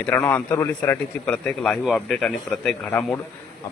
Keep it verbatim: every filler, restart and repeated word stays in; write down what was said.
मित्रांनो, अंतरवाली सराटीची प्रत्येक live update आणि प्रत्येक घडामोड.